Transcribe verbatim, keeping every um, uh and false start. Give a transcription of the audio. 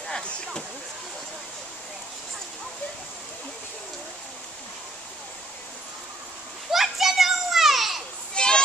What you doing?